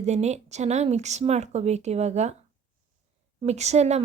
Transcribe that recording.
ಚೆನ್ನಾಗಿ ಮಿಕ್ಸ್ ಮಾಡ್ಕೋಬೇಕು. ಇವಾಗ ಮಿಕ್ಸೆಲ್ಲ.